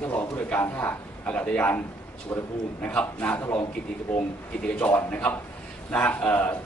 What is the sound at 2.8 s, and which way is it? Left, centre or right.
Speech, left.